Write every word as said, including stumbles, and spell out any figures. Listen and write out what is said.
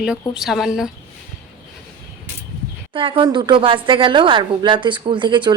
খুব সামান্য। তো এখন দুটো বাজতে গেল, আর বুবলা তো স্কুল থেকে চলে।